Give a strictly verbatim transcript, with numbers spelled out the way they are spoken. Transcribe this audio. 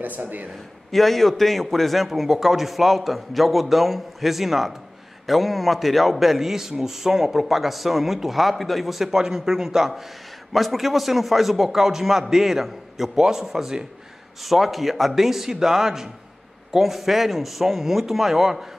Braçadeira. E aí eu tenho, por exemplo, um bocal de flauta de algodão resinado. É um material belíssimo, o som, a propagação é muito rápida e você pode me perguntar, mas por que você não faz o bocal de madeira? Eu posso fazer, só que a densidade confere um som muito maior.